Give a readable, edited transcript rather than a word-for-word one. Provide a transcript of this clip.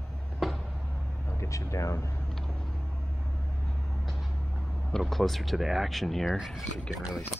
I'll get you down a little closer to the action here so you can really see.